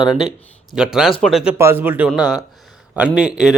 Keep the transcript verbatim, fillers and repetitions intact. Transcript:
అండి. ఇక ట్రాన్స్పోర్ట్ అయితే పాసిబిలిటీ ఉన్న అన్ని ఏరియా.